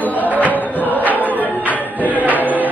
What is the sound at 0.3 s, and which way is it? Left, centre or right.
Music, right.